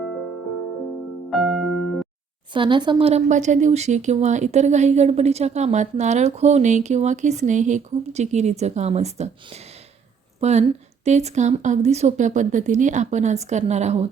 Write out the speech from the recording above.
सणासमारंभाच्या दिवशी किंवा इतर घाई गडबडीच्या कामात नारळ खोवणे किंवा खिसणे हे खूप जिकिरीचं काम असतं, पण तेच काम अगदी सोप्या पद्धतीने आपण आज करणार आहोत.